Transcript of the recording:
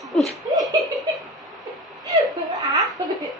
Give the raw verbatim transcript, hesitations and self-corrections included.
আ করে।